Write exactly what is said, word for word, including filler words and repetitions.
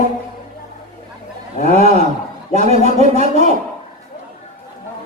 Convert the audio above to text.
อ่าอย่าไปฟังคนภายนอก